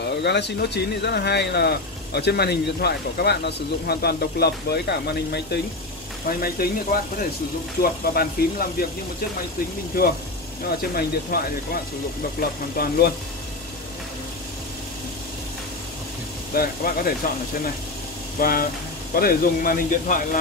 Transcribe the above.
Galaxy Note 9 thì rất là hay là ở trên màn hình điện thoại của các bạn là sử dụng hoàn toàn độc lập với cả màn hình máy tính. Màn hình máy tính thì các bạn có thể sử dụng chuột và bàn phím làm việc như một chiếc máy tính bình thường, nhưng mà trên màn hình điện thoại thì các bạn sử dụng độc lập hoàn toàn luôn. Đây, các bạn có thể chọn ở trên này và có thể dùng màn hình điện thoại.